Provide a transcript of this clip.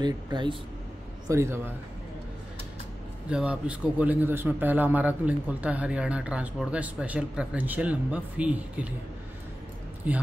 Rate price Faridabad. जब आप इसको खोलेंगे तो इसमें पहला हमारा लिंक खुलता है हरियाणा ट्रांसपोर्ट का special preferential number फ़ी के लिए। यहाँ।